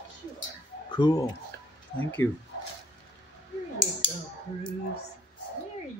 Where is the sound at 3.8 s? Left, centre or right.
Left.